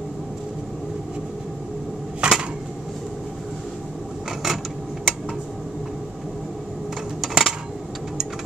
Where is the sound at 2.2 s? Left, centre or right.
Centre.